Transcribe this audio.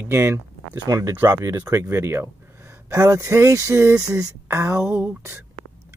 Again, just wanted to drop you this quick video. Paletacious is out.